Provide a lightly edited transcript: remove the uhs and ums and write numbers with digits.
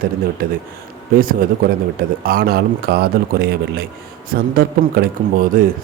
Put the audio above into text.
தெரிந்துவிட்டது. பேசுவது குறைந்துவிட்டது. ஆனாலும் காதல் குறையவில்லை. சந்தர்ப்பம் கிடைக்கும்போது.